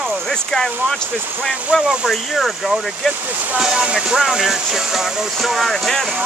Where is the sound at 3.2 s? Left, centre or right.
Right.